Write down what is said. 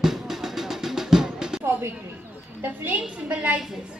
For victory. The flame symbolizes